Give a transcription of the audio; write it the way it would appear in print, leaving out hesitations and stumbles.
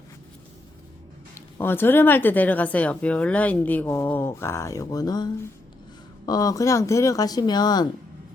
저렴할 때 데려가세요. 비올라 인디고가 요거는 그냥 데려가시면.